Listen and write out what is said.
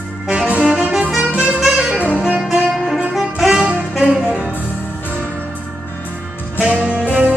(no speech)